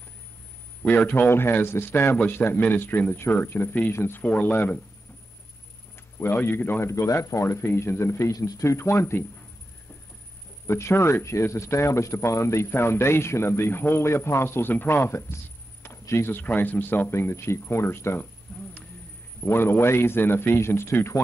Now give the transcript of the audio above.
we are told, has established that ministry in the church in Ephesians 4:11. Well, you don't have to go that far in Ephesians. In Ephesians 2:20, the church is established upon the foundation of the holy apostles and prophets, Jesus Christ himself being the chief cornerstone. One of the ways in Ephesians 2:20